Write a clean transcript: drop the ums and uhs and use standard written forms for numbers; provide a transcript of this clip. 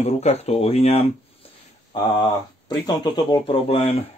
V rukách to ohyňam a pritom toto bol problém.